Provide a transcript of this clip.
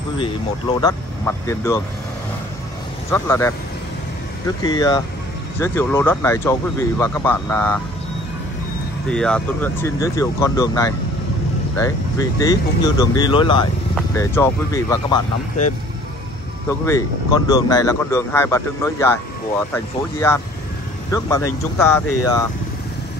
Quý vị một lô đất mặt tiền đường rất là đẹp. Trước khi giới thiệu lô đất này cho quý vị và các bạn thì Tuấn Nguyễn xin giới thiệu con đường này. Đấy, vị trí cũng như đường đi lối lại để cho quý vị và các bạn nắm thêm. Thưa quý vị, con đường này là con đường Hai Bà Trưng nối dài của thành phố Dĩ An. Trước màn hình chúng ta thì